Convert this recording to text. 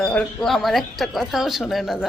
ও আমার একটা কথাও শোনে না।